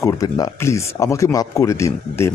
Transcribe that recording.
করবেন না, প্লিজ আমাকে মাফ করে দিন। দে।